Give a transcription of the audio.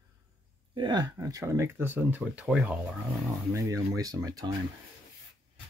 Yeah, I try to make this into a toy hauler. I don't know. Maybe I'm wasting my time.